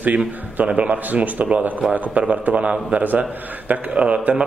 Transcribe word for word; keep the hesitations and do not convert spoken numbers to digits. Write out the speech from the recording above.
To nebyl marxismus, to byla taková jako pervertovaná verze, tak ten